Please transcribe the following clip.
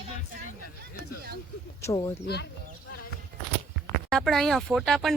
જોવો લ્યો. આપણે અહીંયા ફોટા પણ.